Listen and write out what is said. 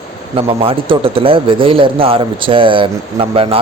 நம்ம மாடித்தோட்டத்தில் விதையிலேருந்து ஆரம்பித்த நம்ம.